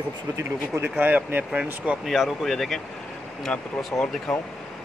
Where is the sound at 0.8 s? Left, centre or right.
Right.